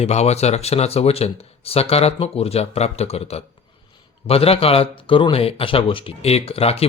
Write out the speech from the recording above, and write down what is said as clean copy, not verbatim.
भावाचं रक्षणाचं वचन सकारात्मक ऊर्जा प्राप्त करतात. भद्रा काळात करू नये अशा गोष्टी. 1. राखी.